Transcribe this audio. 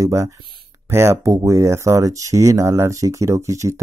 ဘၣ် ဖဲအပူၤကွံာ်အသီ 10 နီၤ လါ 12 2021